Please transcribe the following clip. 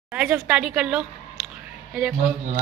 Guys इफ्तारी कर लो, ये देखो।